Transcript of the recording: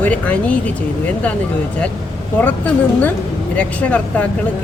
ഒരു അനീതി ചെയ്തു. എന്താണെന്ന് ചോദിച്ചാൽ, പുറത്ത് നിന്ന് രക്ഷകർത്താക്കൾ.